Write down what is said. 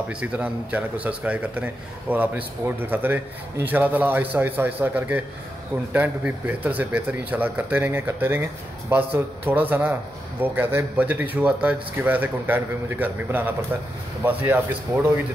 आप इसी तरह चैनल को सब्सक्राइब करते रहें और अपनी सपोर्ट दिखाते रहें। इंशाअल्लाह ताला आहिस्ता आहिस्ता आहिस्ता करके कंटेंट भी बेहतर से बेहतर इंशाअल्लाह करते रहेंगे, करते रहेंगे। बस थोड़ा सा ना वो कहते हैं बजट इशू आता है, जिसकी वजह से कंटेंट भी मुझे घर में बनाना पड़ता है। तो बस ये आपकी सपोर्ट होगी।